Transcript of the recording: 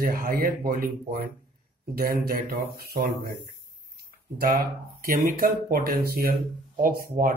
A higher boiling point than that of solvent. The chemical potential of water.